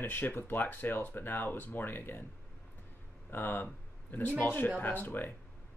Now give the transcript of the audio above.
A ship with black sails, but now it was morning again. And the small ship passed away.